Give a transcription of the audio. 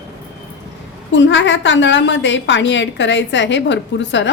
पुन्हा ह्या तांदळामध्ये पाणी ॲड करायचं आहे भरपूर सारं.